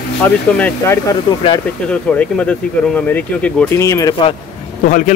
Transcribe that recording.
अब इसको मैं स्टार्ट कर देता हूँ फ्लैट पेचकस और थोड़े की मदद से करूँगा मेरी, क्योंकि गोटी नहीं है मेरे पास, तो हल्के।